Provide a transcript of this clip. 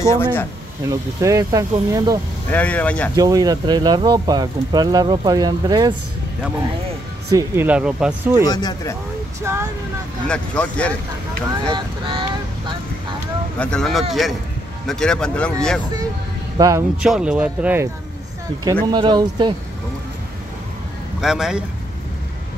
Comen, en lo que ustedes están comiendo, yo voy a ir a traer la ropa, a comprar la ropa de Andrés. Sí, y la ropa suya. Una short quiere, camiseta. Pantalón no quiere, no quiere pantalón viejo. Va, un short le voy a traer. ¿Y qué número es usted? ¿Cómo se llama ella?